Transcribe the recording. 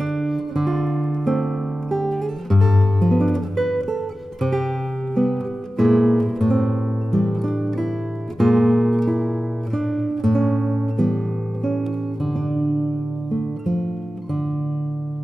(no speech)